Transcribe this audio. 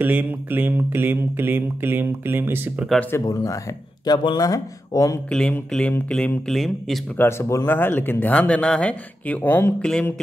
क्लीम क्लीम क्लीम क्लीम क्लीम क्लीम, इसी प्रकार से बोलना है। क्या बोलना है? ओम क्लीम क्लीम क्लीम क्लीम, इस प्रकार से बोलना है। लेकिन ध्यान देना है कि ओम क्लीम।